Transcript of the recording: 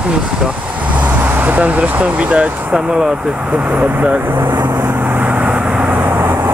Lotnisko. Bo tam zresztą widać samoloty w oddali.